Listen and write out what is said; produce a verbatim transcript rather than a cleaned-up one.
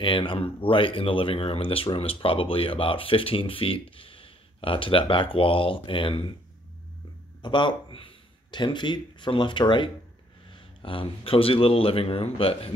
and I'm right in the living room, and this room is probably about fifteen feet uh, to that back wall and about ten feet from left to right. Um, cozy little living room, but